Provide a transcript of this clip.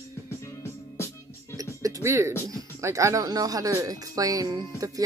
It's weird. Like, I don't know how to explain the feeling.